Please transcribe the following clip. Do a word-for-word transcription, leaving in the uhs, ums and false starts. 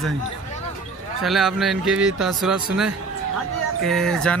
चले, आपने इनके भी तासुरात सुने कि जान।